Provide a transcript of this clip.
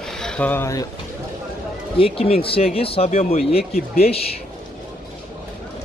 2008, объему 2,5.